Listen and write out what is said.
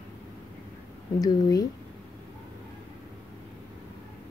2।